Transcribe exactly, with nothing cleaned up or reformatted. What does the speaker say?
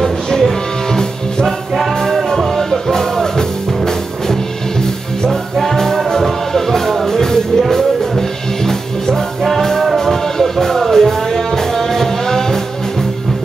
She is some kind of wonderful, some kind of wonderful, ladies and gentlemen, some kind of wonderful, yeah, yeah, yeah, yeah.